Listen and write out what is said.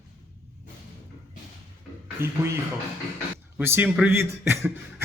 І поїхав. Усім привіт!